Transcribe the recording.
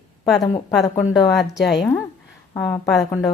11వ అధ్యాయం 11వ.